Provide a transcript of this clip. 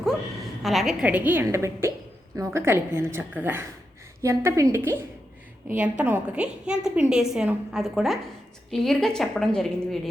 అలాగే కడిగి ఎండబెట్టి నూక కలిపాను చక్కగా. ఎంత పిండికి ఎంత నూకకి ఎంత పిండి వేసాను అది కూడా క్లియర్గా చెప్పడం జరిగింది వీడియో.